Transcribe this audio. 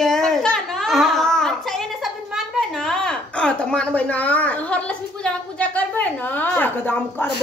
पक्का ना? हाँ। अच्छा एने सब दिन मानबै ना? हां त मानबै ना। हर लक्ष्मी पूजा में पूजा करबै ना? एकदम करबै।